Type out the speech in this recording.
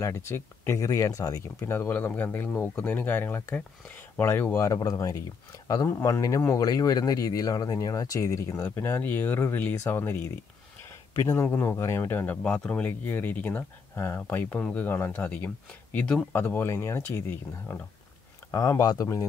അടിച്ച് ക്ലിയർ ചെയ്യാൻ സാധിക്കും. പിന്നെ അതുപോലെ നമുക്ക് എന്തെങ്കിലും നോക്കുന്നതിനും കാര്യങ്ങളൊക്കെ വളരെ ഉപകാരപ്രദമായിരിക്കും. അതും മണ്ണിന് മുകളിൽ വരുന്ന രീതിയിലാണ് തന്നെയാണ് അത് ചെയ്തിരിക്കുന്നത്. പിന്നെ ആ എയർ റിലീസാവുന്ന രീതി പിന്നെ നമുക്ക് നോക്കറിയാൻ പറ്റും. ബാത്റൂമിലേക്ക് കയറിയിരിക്കുന്ന പൈപ്പ് നമുക്ക് കാണാൻ സാധിക്കും. ഇതും അതുപോലെ തന്നെയാണ് ചെയ്തിരിക്കുന്നത്. കണ്ടോ, ആ ബാത്റൂമിൽ.